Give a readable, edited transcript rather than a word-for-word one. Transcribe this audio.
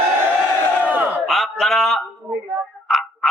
আপনারা।